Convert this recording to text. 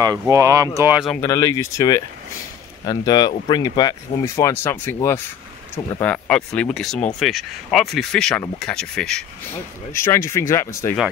Right, guys, I'm going to leave you to it, and we'll bring you back when we find something worth talking about. Hopefully we'll get some more fish. Hopefully Fishunter will catch a fish. Hopefully. Stranger things have happened, Steve, eh?